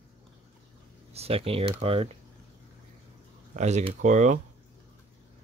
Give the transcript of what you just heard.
Second year card. Isaac Okoro.